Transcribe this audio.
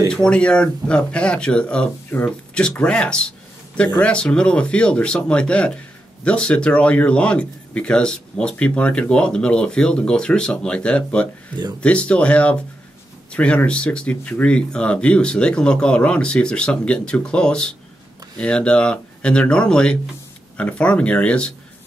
20-yard patch of just grass, thick grass in the middle of a field or something like that. They'll sit there all year long because most people aren't going to go out in the middle of a field and go through something like that. But they still have 360-degree view, so they can look all around to see if there's something getting too close. And they're normally, on the farming areas,